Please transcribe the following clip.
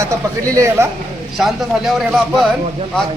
आता पकडलेली आहे याला. शांत झाल्यावर ह्याला आपण.